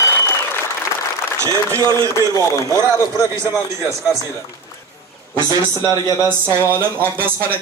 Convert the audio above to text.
Chempionlik belbog'i Muradov professional ligasi, qarsanglar. Uzr, sizlarga bas savolim Abbosxon.